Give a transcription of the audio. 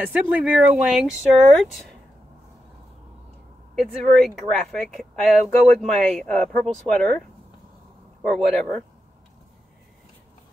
Simply Vera Wang shirt. It's very graphic. I'll go with my purple sweater or whatever.